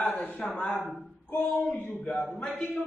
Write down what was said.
É chamado conjugado. Mas o que é o